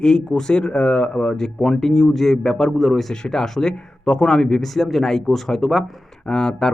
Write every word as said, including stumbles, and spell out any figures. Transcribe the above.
এই কোচের যে কন্টিনিউ যে ব্যাপারগুলো রয়েছে সেটা আসলে তখন আমি ভেবেছিলাম যে না, এই কোচ হয়তোবা তার।